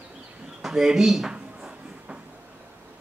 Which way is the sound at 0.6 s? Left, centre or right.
Centre.